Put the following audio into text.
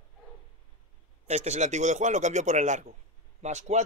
Este es el antiguo de Juan, lo cambió por el largo. Más 4.